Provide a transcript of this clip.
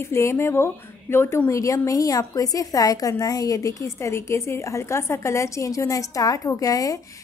Flame है वो लो to medium में ही आपको इसे फ्राई करना है। ये देखिए इस तरीके से हल्का सा कलर चेंज होना स्टार्ट हो गया है।